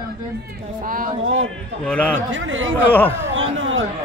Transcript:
No foul. Well done. Oh. Oh no.